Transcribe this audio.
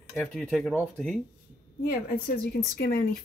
After you take it off the heat? Yeah, it says you can skim any